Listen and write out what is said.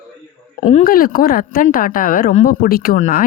உங்களுக்கும் ரத்தன் டாட்டாவை ரொம்ப பிடிக்கும்னா